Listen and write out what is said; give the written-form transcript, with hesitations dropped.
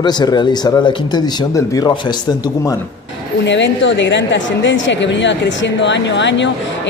Se realizará la quinta edición del Birra Fest en Tucumán. Un evento de gran trascendencia que ha venido creciendo año a año.